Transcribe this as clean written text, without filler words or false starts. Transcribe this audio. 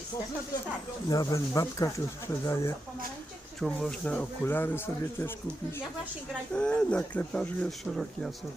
Nawet babka tu sprzedaje. Tu można okulary sobie też kupić. Na Kleparzu jest szeroki asortyment.